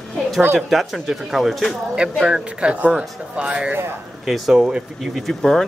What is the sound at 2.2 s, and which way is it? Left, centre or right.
Speech, centre.